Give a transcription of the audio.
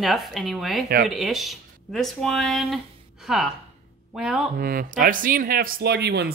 Enough anyway. Yep. Good-ish. This one, huh. Well, I've seen half sluggy ones